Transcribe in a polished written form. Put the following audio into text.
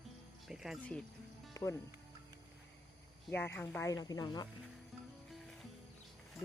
เป็นการฉีดพ่น ยาทางใบเนาะพี่น้องเนาะ